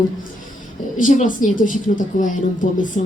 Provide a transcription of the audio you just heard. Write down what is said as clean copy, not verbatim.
Že vlastně je to všechno takové jenom pomyslné.